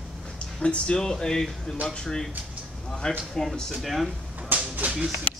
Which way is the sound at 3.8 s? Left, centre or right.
Centre.